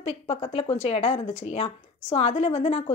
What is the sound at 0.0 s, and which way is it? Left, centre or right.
A woman's voice, left.